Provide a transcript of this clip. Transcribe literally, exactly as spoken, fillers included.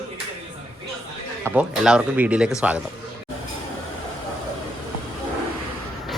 അപ്പോൾ എല്ലാവർക്കും വീഡിയോയിലേക്ക് സ്വാഗതം.